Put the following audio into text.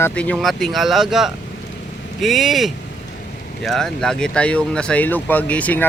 Natin yung ating alaga. Ki! Yan, lagi tayong nasa ilog pag gising.